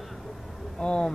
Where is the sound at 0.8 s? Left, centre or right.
Left.